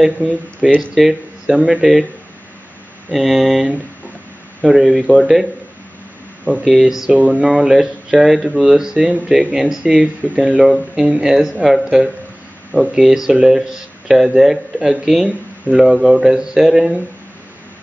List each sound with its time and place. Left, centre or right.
0.0 s speech: centre
3.1 s speech: centre
6.6 s speech: centre
7.2 s speech: right
7.4 s speech: centre
8.7 s speech: centre
12.7 s speech: left
13.3 s speech: centre